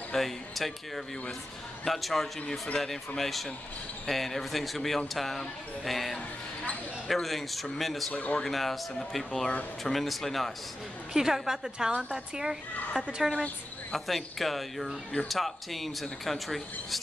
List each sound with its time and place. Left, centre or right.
0.1 s a man's voice: centre
8.1 s speech: left
8.4 s a man's voice: centre
11.1 s a woman's voice: centre
13.9 s a man's voice: centre